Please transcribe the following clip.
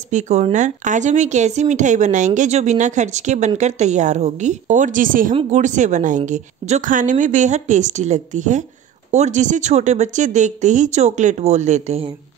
Recipe corner. आज हम एक ऐसी मिठाई बनाएंगे जो बिना खर्च के बनकर तैयार होगी और जिसे हम गुड़ से बनाएंगे, जो खाने में बेहद टेस्टी लगती है और जिसे छोटे बच्चे देखते ही चॉकलेट बोल देते हैं।